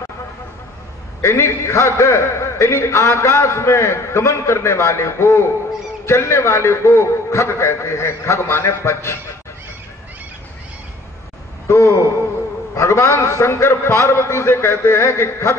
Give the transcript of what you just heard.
यानी खग यानी आकाश में गमन करने वाले को, चलने वाले को खग कहते हैं। खग माने पक्षी। तो भगवान शंकर पार्वती से कहते हैं कि खग।